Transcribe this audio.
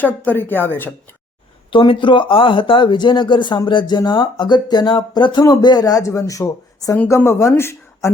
તરીકે આવે છે. તો મિત્રો, આ હતા વિજયનગર સામ્રાજ્યના અગત્યના પ્રથમ બે રાજવંશો, સંગમ વંશ.